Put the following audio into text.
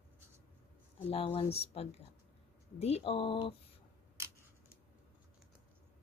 Allowance pag day off.